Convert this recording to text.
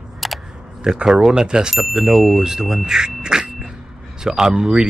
The corona test up the nose, the one. So I'm really